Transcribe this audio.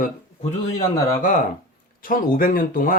고조선이란 나라가 1500년 동안